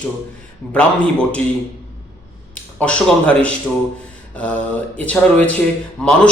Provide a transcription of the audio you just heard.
ব্রাহ্মী বটি, অশ্বগন্ধারিষ্ট, এছাড়া রয়েছে।